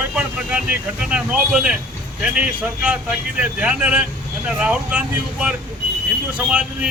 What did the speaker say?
કોઈ પણ પ્રકારની ઘટના ન બને તેની સરકાર તાકીદે ધ્યાન લે અને રાહુલ ગાંધી ઉપર હિન્દુ સમાજની.